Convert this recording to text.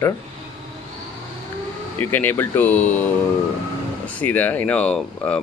You can able to see the